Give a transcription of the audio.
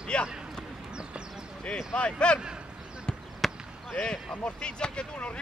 Via. Sì, vai, fermo. Sì, ammortizza anche tu, non.